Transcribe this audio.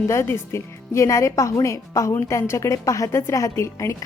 दिसतील. येणारे पाहुणे पाहून त्यांच्याकडे पाहतच राहतील आणि.